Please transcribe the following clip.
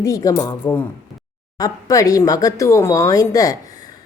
ஐதீகமாகும். அப்படி மகத்துவம் வாய்ந்த.